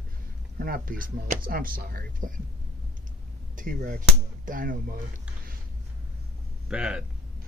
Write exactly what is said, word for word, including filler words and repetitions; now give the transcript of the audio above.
Or not beast modes. I'm sorry. Playing T-Rex mode, Dino mode. Bad.